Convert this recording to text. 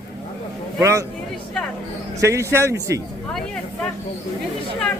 Buran, İrişler. Sen İrişler misin? Hayır sen İrişler.